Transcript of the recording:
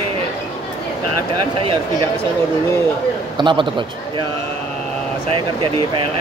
Keadaan saya harus pindah ke Solo dulu. Kenapa tuh, Coach? Ya, saya kerja di PLN.